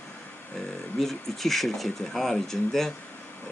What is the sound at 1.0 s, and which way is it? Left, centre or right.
Speech, centre.